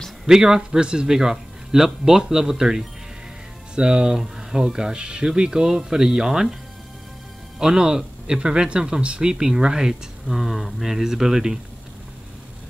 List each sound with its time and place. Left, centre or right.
0.3 s speech: centre
7.5 s speech: centre